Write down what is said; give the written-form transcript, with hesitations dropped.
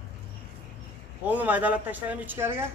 Polni maydalab tashlaymi ichkariga?